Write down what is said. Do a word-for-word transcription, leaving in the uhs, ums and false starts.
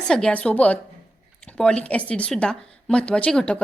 सगळ्यासोबत folic ॲसिडसुद्धा महत्त्वाचे घटक.